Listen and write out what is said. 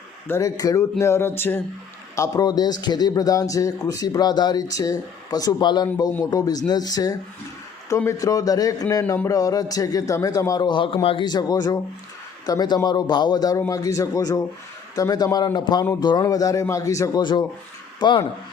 દરેક ખેડૂતને અરજ છે, આપણો દેશ ખેતી પ્રધાન છે, કૃષિ પર આધારિત છે, પશુપાલન બહુ મોટો બિઝનેસ છે. તો મિત્રો, દરેકને નમ્ર અરજ છે કે તમે તમારો હક માગી શકો છો, તમે તમારો ભાવ વધારો માગી શકો છો, તમે તમારા નફાનું ધોરણ વધારે માગી શકો છો, પણ.